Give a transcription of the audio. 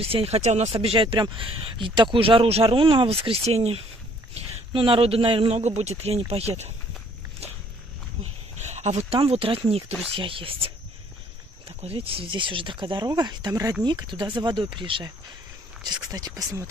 Воскресенье. Хотя у нас обещают прям такую жару-жару на воскресенье. Но народу, наверное, много будет, я не поеду. А вот там вот родник, друзья, есть. Так вот, видите, здесь уже такая дорога, и там родник, и туда за водой приезжают. Сейчас, кстати, посмотрим.